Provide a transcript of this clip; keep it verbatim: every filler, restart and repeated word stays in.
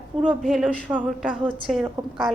পুরো ভেলোর শহরটা হচ্ছে এরকম কালো।